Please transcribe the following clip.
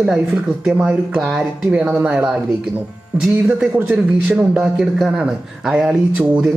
ലൈഫിൽ കൃത്യമായൊരു ക്ലാരിറ്റി വേണമെന്ന് അയാൾ ആഗ്രഹിക്കുന്നു. ജീവിതത്തെക്കുറിച്ചൊരു വിഷൻ ഉണ്ടാക്കിയെടുക്കാനാണ് അയാൾ ഈ ചോദ്യം.